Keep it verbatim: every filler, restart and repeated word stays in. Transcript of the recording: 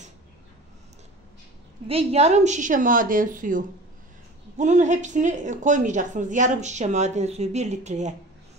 Ve yarım şişe maden suyu. Bunun hepsini koymayacaksınız. Yarım şişe maden suyu bir litreye.